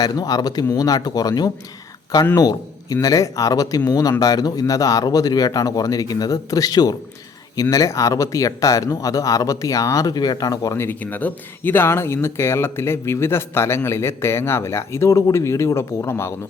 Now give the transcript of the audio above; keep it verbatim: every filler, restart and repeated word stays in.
ആയിരുന്നു, അറുപത്തി മൂന്നായിട്ട് കുറഞ്ഞു. കണ്ണൂർ ഇന്നലെ അറുപത്തി മൂന്നുണ്ടായിരുന്നു, ഇന്നത് അറുപത് രൂപയായിട്ടാണ് കുറഞ്ഞിരിക്കുന്നത്. തൃശ്ശൂർ ഇന്നലെ അറുപത്തി എട്ടായിരുന്നു, അത് അറുപത്തി ആറ് രൂപയായിട്ടാണ് കുറഞ്ഞിരിക്കുന്നത്. ഇതാണ് ഇന്ന് കേരളത്തിലെ വിവിധ സ്ഥലങ്ങളിലെ തേങ്ങാവില. ഇതോടുകൂടി വീഡിയോ കൂടെ പൂർണ്ണമാകുന്നു.